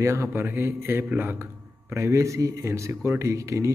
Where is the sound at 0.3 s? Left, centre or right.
Right.